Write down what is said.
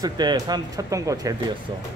때 사람 찾던 거 쟤도였어.